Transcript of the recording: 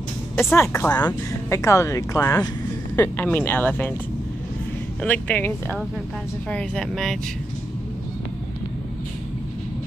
It's not a clown. I called it a clown. I mean elephant. And look, there is elephant pacifiers that match.